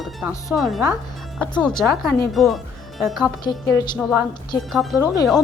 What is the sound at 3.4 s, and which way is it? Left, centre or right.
Speech, centre.